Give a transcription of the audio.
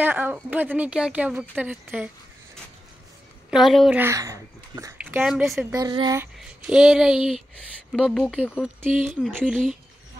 पता नहीं क्या क्या बकता रहता है। और हो रहा कैमरे से डर रहा है। ये रही बब्बू की कुत्ती जूली।